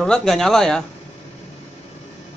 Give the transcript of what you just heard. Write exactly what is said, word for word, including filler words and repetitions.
Darurat nggak nyala ya.